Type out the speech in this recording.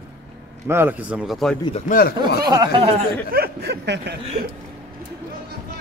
مالك يا زلمة، الغطاي بيدك، مالك؟